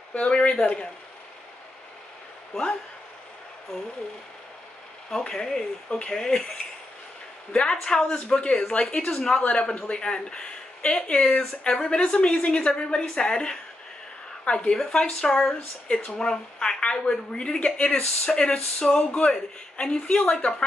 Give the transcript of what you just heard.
Wait, let me read that again. What? Oh. Okay, okay. That's how this book is. Like, it does not let up until the end. It is every bit as amazing as everybody said. I gave it 5 stars. It's one of, I would read it again. It is so good. And you feel like the